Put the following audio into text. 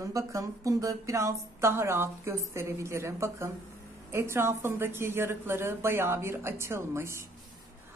Bakın bunu da biraz daha rahat gösterebilirim. Bakın etrafındaki yarıkları bayağı bir açılmış.